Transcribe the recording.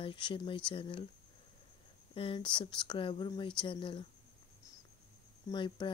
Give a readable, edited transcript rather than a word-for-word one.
Like, share my channel and subscribe my channel. My